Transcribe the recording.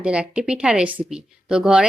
একটি পিঠার রেসিপি। তো ঘরে।